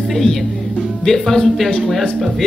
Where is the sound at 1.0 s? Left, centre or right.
Centre.